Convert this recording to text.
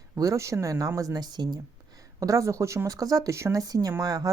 вирощеної нами з насіння. Одразу хочемо сказати, що насіння має